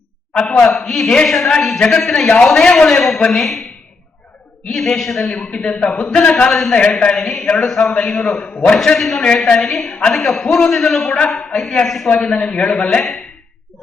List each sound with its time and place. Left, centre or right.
0.6 s a man's voice: centre
4.7 s a man's voice: centre
5.4 s a man's voice: left
6.5 s a man's voice: centre
6.7 s a man's voice: centre
12.0 s a man's voice: centre